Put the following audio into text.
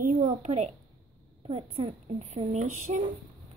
We will put some information.